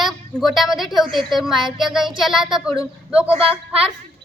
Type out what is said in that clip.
गोट्यामध्ये ठेवते, तर मारक्या गाईच्या लाता पडून बोकोबा फार.